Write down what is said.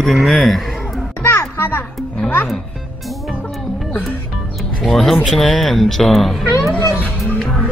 있네. 바다, 바다. 와, 헤엄치네, 진짜.